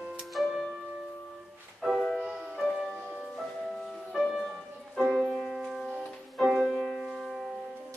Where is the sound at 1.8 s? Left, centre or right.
Centre.